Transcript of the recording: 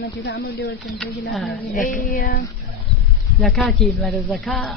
لە کاتی مەرزەکە.